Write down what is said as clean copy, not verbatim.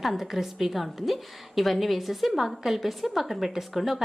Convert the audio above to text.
అంత క్రిస్పీగా ఉంటుంది. ఇవన్నీ వేసేసి బాగా కలిపేసి పక్కన పెట్టేసుకోండి. ఒక